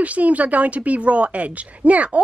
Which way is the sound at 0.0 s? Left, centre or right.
Right.